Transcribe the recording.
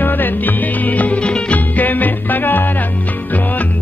De ti, que me pagaran con.